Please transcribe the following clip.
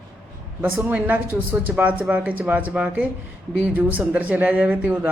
بس اوہنوں اینا کو چوسو، چبا چبا کے، چبا چبا کے، وی جوس اندر چلیا جاوے تے اوہ۔